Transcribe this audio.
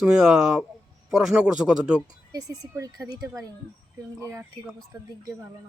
তুমি পড়াশোনা করছো কতটুকু? এসএসসি পরীক্ষা দিতে পারিনি, ফ্যামিলির আর্থিক অবস্থার দিক দিয়ে ভালো না।